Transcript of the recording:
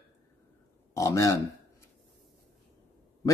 Amen.